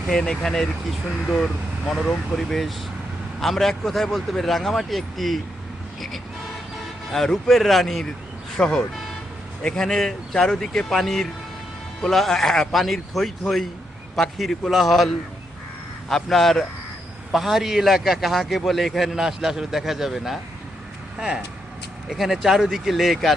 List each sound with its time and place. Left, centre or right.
0.1 s a man's voice: centre
7.1 s a man's voice: centre
8.5 s a man's voice: centre